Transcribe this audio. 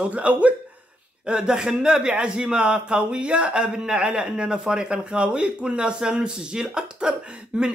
الشوط الأول دخلنا بعزيمة قوية، أبنا على أننا فريقا قوي، كنا سنسجل أكثر من.